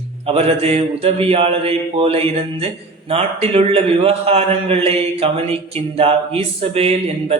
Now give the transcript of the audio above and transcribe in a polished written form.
அவரது உதவியாளரைப் போல இருந்து நாட்டிலுள்ள விவகாரங்களை கவனிக்கின்றார் ஈசபேல் என்பது.